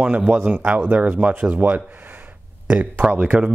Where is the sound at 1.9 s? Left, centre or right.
Right.